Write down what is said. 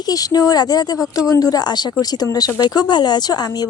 কৃষ্ণ, রাধে রাধে ভক্ত বন্ধুরা, আশা করছি তোমরা সবাই খুব ভালো আছো। আমি।